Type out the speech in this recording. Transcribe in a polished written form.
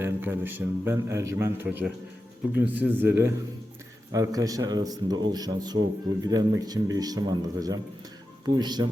Değerli kardeşlerim, ben Ercüment Hoca. Bugün sizlere arkadaşlar arasında oluşan soğukluğu gidermek için bir işlem anlatacağım. Bu işlem